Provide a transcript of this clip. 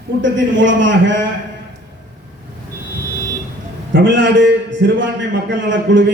கூட்டத்தின் மூலமாக தமிழ்நாடு சிறுபான்மை மக்கள் நலக்குழுவின்.